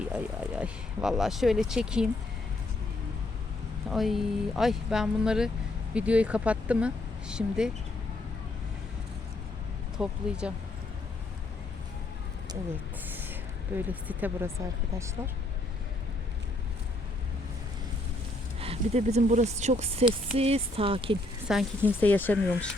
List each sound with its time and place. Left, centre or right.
0.0 s speech: centre
3.8 s speech: centre
10.0 s speech: centre
13.1 s a sound: centre
13.7 s speech: centre
18.6 s speech: right
21.4 s speech: centre